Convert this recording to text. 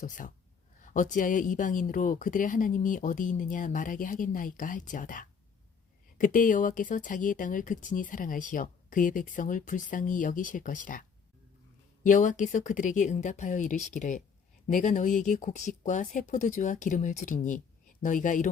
어찌하여 이방인으로 그들의 하나님이 어디 있느냐 말하게 하겠나이까 할지어다. 그때 여호와께서 자기의 땅을 극진히 사랑하시어 그의 백성을 불쌍히 여기실 것이라. 여호와께서 그들에게 응답하여 이르시기를 내가 너희에게 곡식과 새 포도주와 기름을 주리니 너희가 이로